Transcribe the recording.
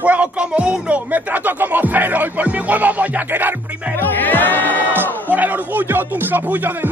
Juego como uno, me trato como cero y por mi huevo voy a quedar primero. Por el orgullo, tú un capullo de